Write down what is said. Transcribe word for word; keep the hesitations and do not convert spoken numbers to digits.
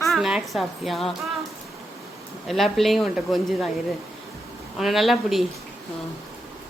Snacks சாப்பிட்டியா? எல்லா பிள்ளையும் உன்கிட்ட கொஞ்சம் தான் இரு. அவனை நல்லா பிடி. ஆ.